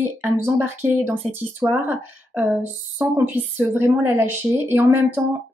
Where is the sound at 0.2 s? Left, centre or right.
Right.